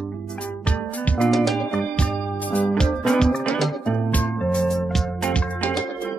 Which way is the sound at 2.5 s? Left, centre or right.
Left.